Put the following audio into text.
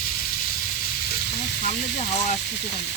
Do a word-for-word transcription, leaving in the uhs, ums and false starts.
আমার সামনে দিয়ে হাওয়া আসতেছে খালি।